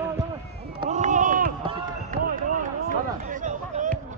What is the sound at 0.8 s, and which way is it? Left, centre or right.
Run, right.